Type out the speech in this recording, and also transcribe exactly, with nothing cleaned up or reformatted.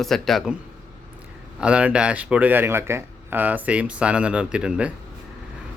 സെറ്റാക്കും. അതാണ് ഡാഷ്ബോർഡ് കാര്യങ്ങളൊക്കെ സെയിം സ്ഥാനം നിലനിർത്തിയിട്ടുണ്ട്.